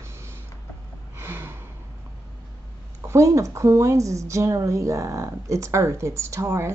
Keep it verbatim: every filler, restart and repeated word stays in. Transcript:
Queen of Coins is generally, uh, it's Earth, it's Taurus.